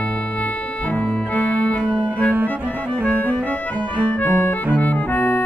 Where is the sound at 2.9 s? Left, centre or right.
Right.